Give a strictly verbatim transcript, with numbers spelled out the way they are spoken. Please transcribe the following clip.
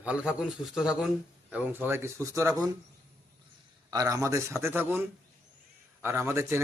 ভালো থাকুন, সুস্থ থাকুন এবং সবাইকে সুস্থ রাখুন, আর আমাদের সাথে থাকুন, আর আমাদের চ্যানেল।